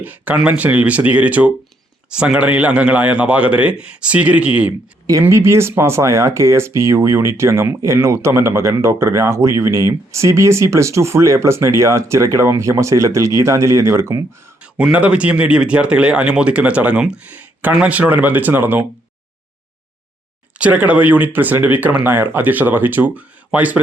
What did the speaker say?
കൺവെൻഷനിൽ വിശദീകരിച്ചു. സംഘടനയിൽ അംഗങ്ങളായ നവാഗതരെ സ്വീകരിക്കുകയും MBBS പാസ്സായ KSPU unit അംഗം എൻ ഉത്തമന്റെ മകൻ doctor Rahul യുവിനെയും CBSE +2 full A+ നേടിയ ചിറക്കടവം ഹിമശൈലത്തിൽ ഗീതാഞ്ജലി എന്നിവർക്കും ഉന്നത വിജയം നേടിയ വിദ്യാർത്ഥികളെ അനുമോദിക്കുന്ന ചടങ്ങും കൺവെൻഷനോടനുബന്ധിച്ച് നടന്നു. ചിറക്കടവ് യൂണിറ്റ് പ്രസിഡന്റ് വിക്രമൻ നായർ അധ്യക്ഷത വഹിച്ചു. വൈസ്.